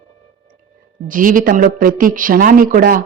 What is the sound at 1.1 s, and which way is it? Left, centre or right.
A woman's voice, right.